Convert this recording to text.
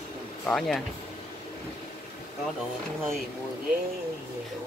Có nha. Có đồ không hơi mua ghế.